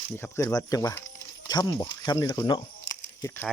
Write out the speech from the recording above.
นี่ครับ เอิ้นว่าจังว่าชำบ่ ชำนี่นะครับเนาะ เฮ็ดขาย